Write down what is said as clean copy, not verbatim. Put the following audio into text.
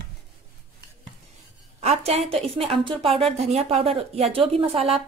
आप चाहें तो इसमें अमचूर पाउडर, धनिया पाउडर या जो भी मसाला आप